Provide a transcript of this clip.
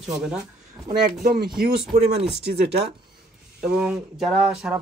হবে না, মানে একদম হিউজ পরিমাণ স্টিচ এটা। এবং যারা সারা